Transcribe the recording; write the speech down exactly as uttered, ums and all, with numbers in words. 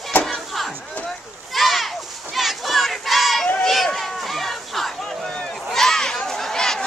Him hard. Sack! That quarterback, defense, hit him hard. Sack! That.